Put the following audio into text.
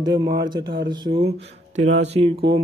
मार्च 1883 को।